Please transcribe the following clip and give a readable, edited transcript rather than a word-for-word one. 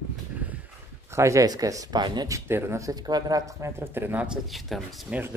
Хозяйская спальня 14 квадратных метров, 13-14. Между